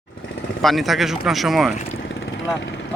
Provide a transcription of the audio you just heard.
পানি থাকে শুকনোর সময়? না।